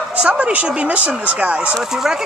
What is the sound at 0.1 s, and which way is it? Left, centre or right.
Speech, right.